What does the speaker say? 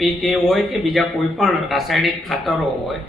કે હોય કે બીજા કોઈ પણ રાસાયણિક ખાતરો હોય.